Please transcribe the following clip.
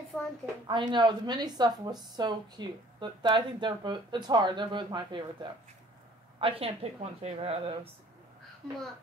Fun too. I know, the mini stuff was so cute. But I think they're both, it's hard. They're both my favorite though. I can't pick one favorite out of those.